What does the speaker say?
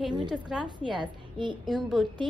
Muchas gracias. Y un botín.